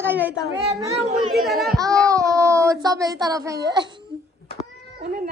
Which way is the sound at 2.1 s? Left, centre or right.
Centre.